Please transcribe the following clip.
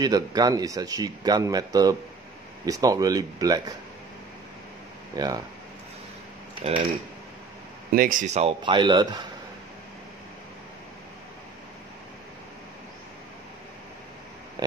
The gun is actually gunmetal. It's not really black. Yeah. And then next is our pilot.